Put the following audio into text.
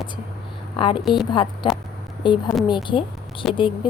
আর এই ভাতটা এইভাবে মেখে খেয়ে দেখবে।